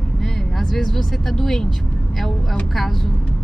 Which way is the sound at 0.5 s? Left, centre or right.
Centre.